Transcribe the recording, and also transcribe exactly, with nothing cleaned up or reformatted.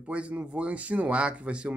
Depois não vou insinuar que vai ser o